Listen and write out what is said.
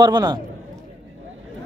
Bor buni.